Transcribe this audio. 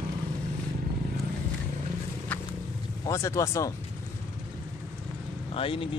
Olha a situação. Aí ninguém.